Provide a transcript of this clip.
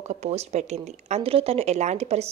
ఒక పోస్ట్ పెట్టింది. అందులో తను ఎలాంటి పరిస్థితుల్లో.